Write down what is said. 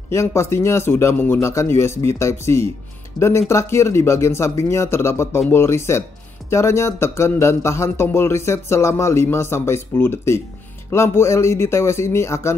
Yang pastinya sudah menggunakan USB Type-C. Dan yang terakhir di bagian sampingnya terdapat tombol reset. Caranya tekan dan tahan tombol reset selama 5-10 detik. Lampu LED TWS ini akan